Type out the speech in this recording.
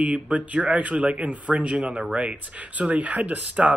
But you're actually like infringing on their rights. So they had to stop.